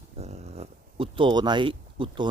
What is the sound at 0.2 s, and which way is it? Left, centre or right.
Speech, right.